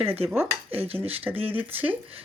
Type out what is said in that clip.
ছেড়ে দেব। এই জিনিসটা দিয়ে দিচ্ছি।